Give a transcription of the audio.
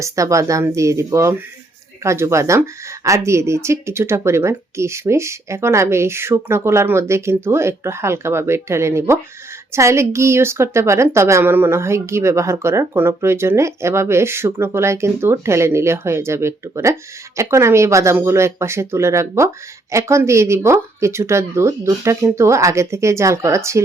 পেস্তা বাদাম দিয়ে দিব, কাজু বাদাম, আর দিয়ে দিচ্ছি কিছুটা পরিমাণ কিশমিশ। এখন আমি এই শুকনো কোলার মধ্যে কিন্তু একটু হালকাভাবে ঠেলে নিব। চাইলে ঘি ইউজ করতে পারেন, তবে আমার মনে হয় ঘি ব্যবহার করার কোনো প্রয়োজন নেই। এভাবে শুকনো কোলায় কিন্তু ঠেলে নিলে হয়ে যাবে একটু করে। এখন আমি এই বাদামগুলো এক পাশে তুলে রাখবো। এখন দিয়ে দিব কিছুটা দুধ। দুধটা কিন্তু আগে থেকে জাল করা ছিল।